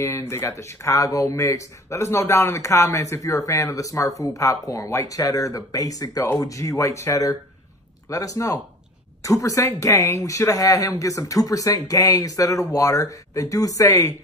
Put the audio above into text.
They got the Chicago mix. Let us know down in the comments if you're a fan of the Smartfood popcorn. White cheddar, the basic, the OG white cheddar. Let us know. 2% gang. We should have had him get some 2% gang instead of the water. They do say